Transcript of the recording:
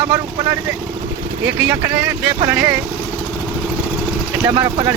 અમારું પલળ છે, એક અહીંયા કરે, બે પલળ હે, એટલે અમારો પલળ.